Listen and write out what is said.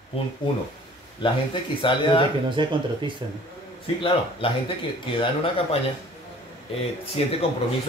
Uno, la gente que sale a dar... Que no sea contratista, ¿no? Sí, claro, la gente que da en una campaña siente compromiso.